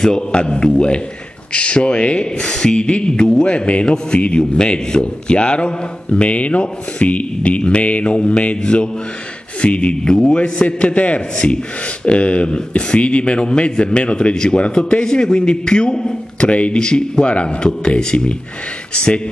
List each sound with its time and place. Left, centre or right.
0.0 s a man's voice: centre
16.8 s speech: left